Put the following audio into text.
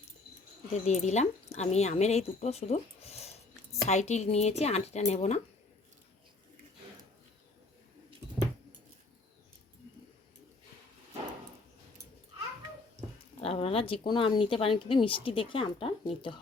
দিয়ে দিলাম। আমি আমের এই দুটো শুধু সাইডই নিয়েছি, আঁটিটা নেব না। আর আপনারা যে কোনো আম নিতে পারেন, কিন্তু মিষ্টি দেখে আমটা নিতে হবে।